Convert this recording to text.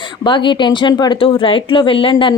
బాగి tension పడుతూ రైట్లో వెళ్ళండి.